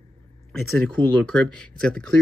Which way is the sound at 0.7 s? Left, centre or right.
Centre.